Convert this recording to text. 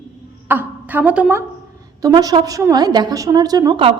আহ, থামো তো মা, তোমার সব সময় দেখাশোনার জন্য কাউকে।